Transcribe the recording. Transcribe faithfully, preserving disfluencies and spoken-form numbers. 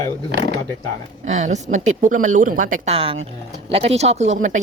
รู้สึกความแตกต่างอ่ะ อ่ารู้สึกมันติดปุ๊บแล้วมันรู้ถึงความแตกต่าง อ่า แล้วก็ที่ชอบคือว่ามันประ